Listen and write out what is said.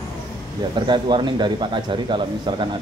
Ya, terkait warning dari Pak Kajari kalau misalkan